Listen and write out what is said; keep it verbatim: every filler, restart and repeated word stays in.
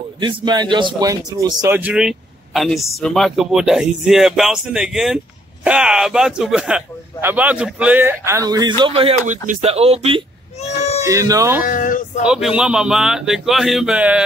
This man just went through surgery, and it's remarkable that he's here bouncing again. Ah, about to about to play, and he's over here with Mister Obi. You know, Obi Nwamama. They call him. Uh,